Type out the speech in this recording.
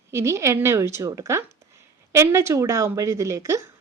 ഇനി എണ്ണ ഒഴിച്ചു കൊടുക്കാം. എണ്ണ ചൂടാവുമ്പോൾ ഇതിലേക്ക്